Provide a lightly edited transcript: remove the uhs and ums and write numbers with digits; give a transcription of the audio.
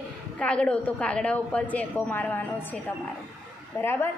કાગડો, તો કાગડા ઉપર ચેકો મારવાનો છે તમારે, બરાબર?